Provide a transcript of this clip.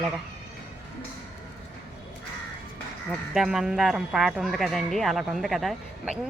అలాగా ముద్ద మందారం పాట ఉంది కదండి, అలాగుంది కదా.